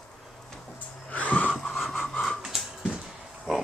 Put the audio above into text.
Oh.